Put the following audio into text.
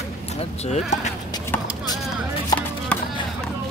That's it.